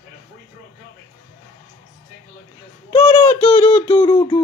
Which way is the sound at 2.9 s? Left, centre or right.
Centre.